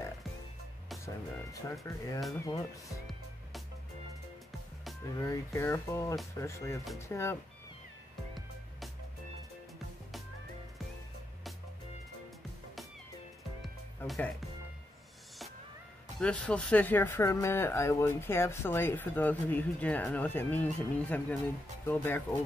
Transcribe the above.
So I'm going to tuck her in. Whoops. Be very careful, especially at the tip. Okay. This will sit here for a minute. I will encapsulate. For those of you who do not know what that means, it means I'm going to go back over.